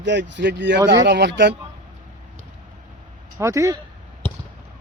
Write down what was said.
Sürekli yerde Hadi. aramaktan. Hadi.